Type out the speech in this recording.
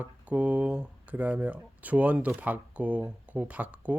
받고 그 다음에 조언도 받고.